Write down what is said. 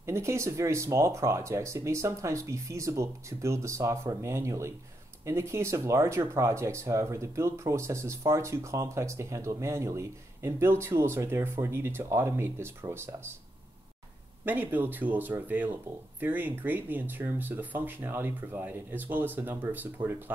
In the case of very small projects, it may sometimes be feasible to build the software manually. In the case of larger projects, however, the build process is far too complex to handle manually, and build tools are therefore needed to automate this process. Many build tools are available, varying greatly in terms of the functionality provided as well as the number of supported platforms.